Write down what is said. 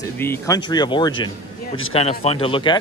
The country of origin, which is kind of fun to look at.